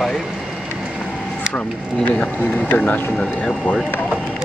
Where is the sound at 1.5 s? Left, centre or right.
Left.